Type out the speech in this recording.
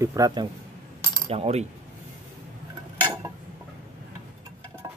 Berat yang ori.